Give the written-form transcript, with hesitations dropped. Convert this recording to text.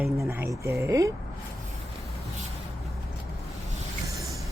있는 아이들.